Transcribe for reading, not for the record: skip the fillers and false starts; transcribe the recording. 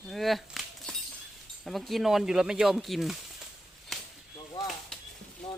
เออ แล้วเมื่อกี้นอนอยู่แล้วไม่ยอมกิน บอกว่านอน